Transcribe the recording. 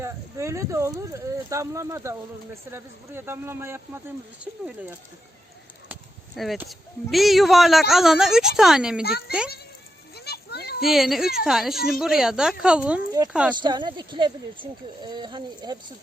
Böyle de olur, damlama da olur mesela. Biz buraya damlama yapmadığımız için böyle yaptık. Evet. Bir yuvarlak alana 3 tane mi diktin? Diğerine 3 tane. Şimdi buraya da kavun, karpuz. 4-5 tane dikilebilir çünkü hani hepsi.